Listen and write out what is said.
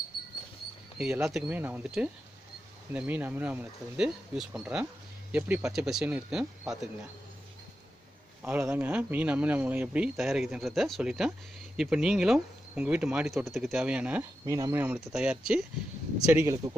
இது எல்லாத்துக்குமே நான் வந்துட்டு இந்த மீன் அமினோ அமிலத்தை வந்து யூஸ் பண்ணுறேன். எப்படி பச்சை பசேன்னு இருக்குன்னு பார்த்துக்குங்க. அவ்வளோதாங்க, மீன் அமினோ அமிலம் எப்படி தயாரிக்குதுன்றதை சொல்லிட்டேன். இப்போ நீங்களும் உங்கள் வீட்டு மாடி தோட்டத்துக்கு தேவையான மீன் அமினோ அமிலத்தை தயாரித்து செடிகளுக்கு.